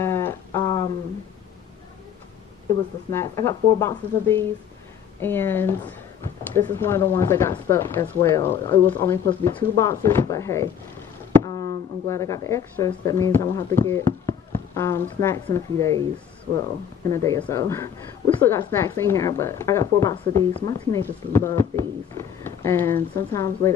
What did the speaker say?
It was the snacks. I got 4 boxes of these, and this is one of the ones that got stuck as well. It was only supposed to be 2 boxes, but hey, I'm glad I got the extras. That means I won't have to get snacks in a few days. Well, in a day or so. We still got snacks in here, but I got 4 boxes of these. My teenagers love these. And sometimes late